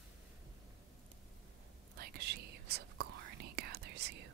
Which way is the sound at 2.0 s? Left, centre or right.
Right.